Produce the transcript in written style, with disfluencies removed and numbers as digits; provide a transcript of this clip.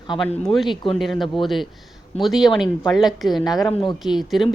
அவன் மூழ்கிக் கொண்டிருந்த போது முதியவனின் பல்லக்கு நகரம் நோக்கி திரும்பி.